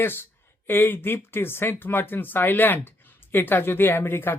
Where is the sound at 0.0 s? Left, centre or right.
Left.